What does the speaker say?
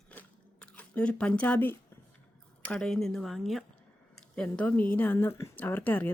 ഒരു പഞ്ചാബി കടയിൽ നിന്ന് വാങ്ങിയ എന്തോ മീനാന്ന് അവർക്കേ അറിയത്തുള്ളൂ.